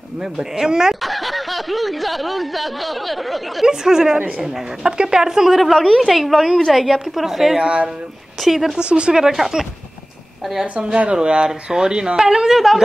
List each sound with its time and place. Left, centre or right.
0.2 s speech: centre
1.0 s speech: centre
3.6 s speech: centre
5.5 s speech: centre
7.6 s speech: centre
8.4 s speech: centre
8.7 s speech: centre
10.7 s speech: right; by 12.8 s centre